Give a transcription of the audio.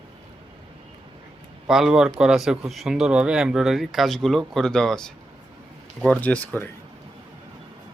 পাল work করা আছে, খুব সুন্দরভাবে এমব্রয়ডারি কাজগুলো করে দেওয়া আছে গর্জিয়াস করে।